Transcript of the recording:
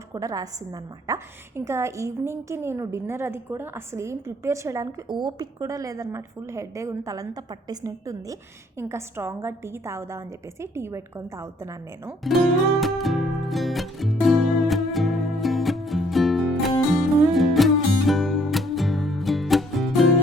కూడా రాసిందనమాట. ఇంకా ఈవినింగ్కి నేను డిన్నర్ అది కూడా అసలు ఏం ప్రిపేర్ చేయడానికి ఓపిక కూడా లేదనమాట. ఫుల్ హెడేక్ ఉంది, తలంతా పట్టేసినట్టుంది. ఇంకా స్ట్రాంగ్గా టీ తాగుదామని చెప్పేసి టీ పెట్టుకొని తాగుతున్నాను నేను.